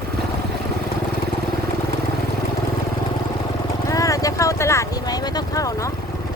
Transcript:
ถ้าเราจะเข้าตลาดดีไหมไม่ต้องเข้าเนาะ